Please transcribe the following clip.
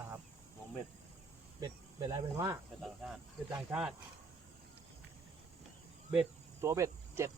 ครับ มองเบ็ด เบ็ดอะไรเป็นว่า เป็นต่างชาติ เบ็ดต่างชาติ เบ็ดตัวเบ็ด7